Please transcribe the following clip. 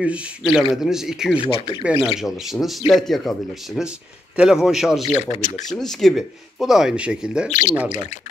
100 bilemediniz 200 wattlık bir enerji alırsınız. LED yakabilirsiniz. Telefon şarjı yapabilirsiniz gibi. Bu da aynı şekilde. Bunlar da.